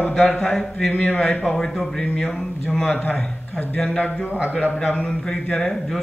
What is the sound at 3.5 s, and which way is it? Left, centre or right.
Speech, left.